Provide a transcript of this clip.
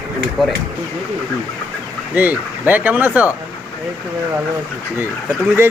উনি করে। জি ভাইয়া, কেমন আছো? এই তো ভাই, ভালো আছি। জি, তা তুমি যে